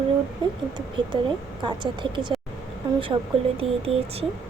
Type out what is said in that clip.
উঠবে, কিন্তু ভেতরে কাঁচা থেকে যায়। আমি সবগুলো দিয়ে দিয়েছি।